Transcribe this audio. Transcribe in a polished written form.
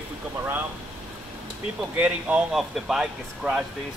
If we come around, people getting on off the bike scratch this.